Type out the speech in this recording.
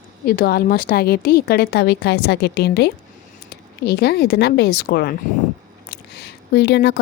ಇದು ಆಲ್ಮೋಸ್ಟ್ ಆಗೈತಿ. ಈ ಕಡೆ ತವಿ ಕಾಯ್ಸಾಕಿಟ್ಟೀನಿ ರೀ. ಈಗ ಇದನ್ನು ಬೇಯಿಸ್ಕೊಳ್ಳೋಣ. ವಿಡಿಯೋನ.